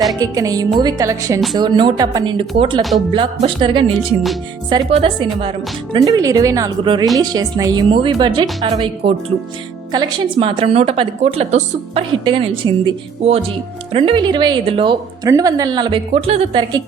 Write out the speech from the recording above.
తెరకెక్కిన ఈ movie collections 112 కోట్లతో బ్లాక్ బస్టర్గా నిలిచింది. సరిపోదా శనివారం 2024లో రిలీజ్ చేసిన ఈ మూవీ బడ్జెట్ 60 కోట్లు. కలెక్షన్స్ మాత్రం 110 కోట్లతో సూపర్ హిట్గా నిలిచింది. ఓజీ 2025లో 240 కోట్లతో.